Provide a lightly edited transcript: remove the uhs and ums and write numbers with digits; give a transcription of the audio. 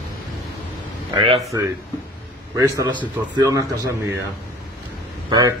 Ragazzi, questa è la situazione a casa mia. Pecco.